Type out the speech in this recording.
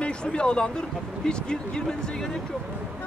Meşru bir alandır. Hiç girmenize gerek yok.